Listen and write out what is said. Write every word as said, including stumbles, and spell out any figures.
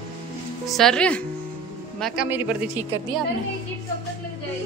Sir मैं कहा मेरी वर्दी ठीक कर दी आपने?